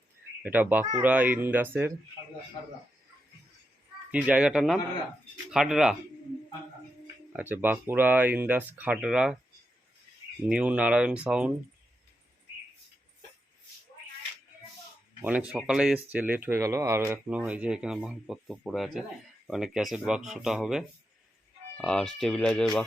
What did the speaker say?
এটা বাঁকুড়া ইন্দাসের কি জায়গাটার নাম? খাটরা। আচ্ছা, বাঁকুড়া ইন্দাস খাটরা, নিউ নারায়ণ সাউন্ড। অনেক সকালেই এসছে, লেট হয়ে গেল। আর এখনও এই যে এখানে মালপত্র পড়ে আছে, মানে ক্যাসেট বাক্সটা হবে আর স্টেবিলাইজার বাক্স।